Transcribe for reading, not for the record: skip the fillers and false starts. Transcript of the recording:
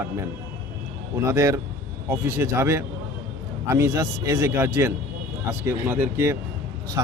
Department ওনাদের অফিসে যাবে। আমি just as a guardian আজকে ওনাদেরকে।